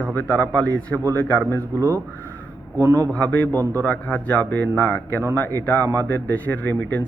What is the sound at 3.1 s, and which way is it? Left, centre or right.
Speech, centre.